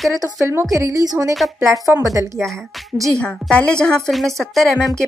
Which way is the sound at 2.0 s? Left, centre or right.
Right.